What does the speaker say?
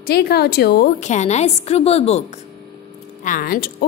Take out your Can I Scribble book and